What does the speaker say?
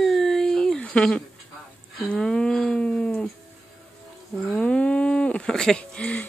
Hi. Okay.